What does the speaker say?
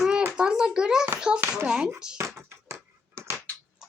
Bana göre soft renk.